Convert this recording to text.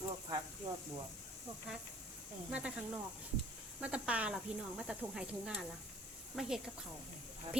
ลวกผักลวกบวบ ลวกผัก มาแต่ข้างนอก มาแต่ป่าล่ะพี่น้อง มาแต่ทุ่งไฮ่ทุ่งนาล่ะ มาเฮ็ดกับข้าว ผัก